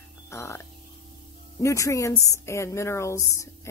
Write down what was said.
Nutrients and minerals.